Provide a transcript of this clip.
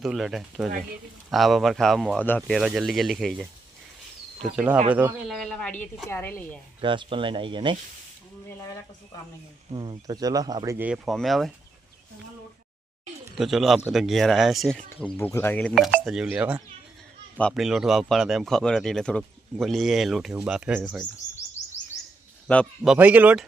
તું લડે તો જો આ અમારે ખાવા મોદો પેલા જલ્દી જલ્દી ખાઈ જાય. તો ચલો, આપણે તો વહેલા વહેલા વાડીએથી ત્યારે લઈ આવ્યા. ઘાસ પણ લઈને આવી ગયા નહીં? વહેલા વહેલા કશું કામ નહીં. તો ચલો, આપણે જઈએ ફોર્મે હવે. તો ચલો, આપણે તો ઘેર આવ્યા છે. થોડુંક ભૂખ લાગેલી, નાસ્તા જેવું લેવા. પાપડી લોટ વાપરવાના હતા એમ ખબર હતી, એટલે થોડુંક લઈએ લોટ એવું બાફે હોય તો. બફાઈ કે લોટ?